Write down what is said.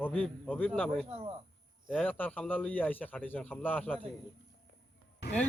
হবিব নামে এ তার খামলা লইয়া আইছে, খাটিছেন খামলা আসলা তিন। এই।